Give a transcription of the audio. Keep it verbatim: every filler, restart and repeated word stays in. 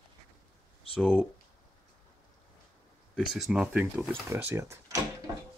So this is nothing to this press yet.